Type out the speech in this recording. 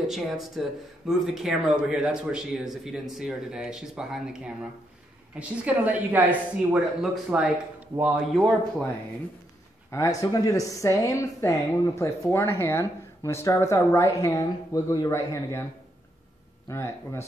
A chance to move the camera over here. That's where she is if you didn't see her today. She's behind the camera. And she's going to let you guys see what it looks like while you're playing. All right, so we're going to do the same thing. We're going to play four in a hand. We're going to start with our right hand. Wiggle your right hand again. All right, we're going to